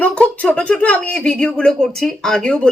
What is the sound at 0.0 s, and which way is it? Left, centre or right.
Speech, left.